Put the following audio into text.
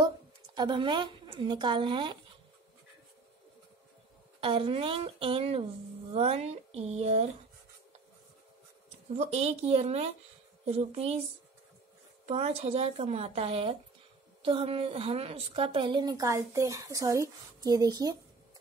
अब हमें निकालना है earning in 1 year. वो एक ईयर में रुपीज़ 5,000 कमाता है, तो हम उसका पहले निकालते, सॉरी ये देखिए।